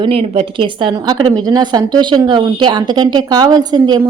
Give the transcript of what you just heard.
నేను బతికేస్తాను. అక్కడ మిథున సంతోషంగా ఉంటే అంతకంటే కావాల్సిందేమో.